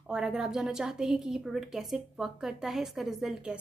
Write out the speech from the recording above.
और अगर आप जानना चाहते हैं कि ये प्रोडक्ट कैसे वर्क करता है, इसका रिजल्ट कैसा।